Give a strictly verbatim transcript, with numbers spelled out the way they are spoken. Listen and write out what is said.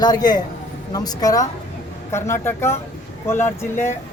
ಎಲ್ಲರಿಗೆ ನಮಸ್ಕಾರ. ಕರ್ನಾಟಕ, ಕೋಲಾರ ಜಿಲ್ಲೆ.